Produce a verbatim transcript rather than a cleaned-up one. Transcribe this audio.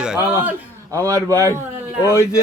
আমার- আমার ভাই ওই যে।